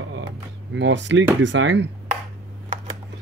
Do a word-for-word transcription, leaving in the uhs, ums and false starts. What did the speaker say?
Uh, more sleek design.